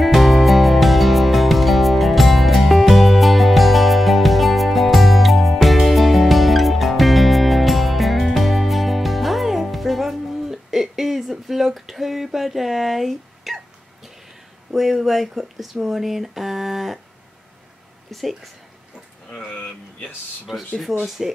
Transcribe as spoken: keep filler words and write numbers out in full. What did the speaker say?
Hi everyone, it is Vlogtober day. We woke up this morning at six. Um, yes, about Just before six.